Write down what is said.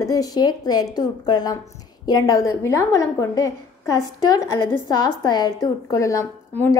அல்லது ஷேக் தயாரித்து உட்கொள்ளலாம். இரண்டாவது, விளாம்பழம் கொண்டு கஸ்டர்ட் அல்லது சாஸ் தயாரித்து உட்கொள்ளலாம். மூன்றாவது.